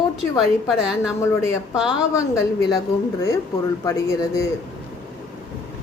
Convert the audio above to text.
போற்றி வழிபட நம்மளுடைய பாவங்கள் விலகும் என்று பொருள்படுகிறது.